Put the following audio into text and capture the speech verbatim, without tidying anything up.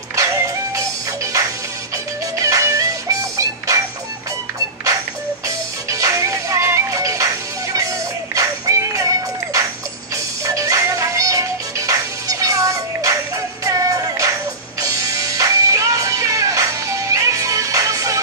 Cutie pie, you really me up till I can't hardly get enough. You're the girl makes me feel so.